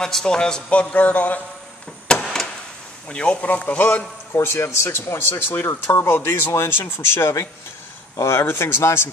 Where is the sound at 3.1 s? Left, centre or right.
Left.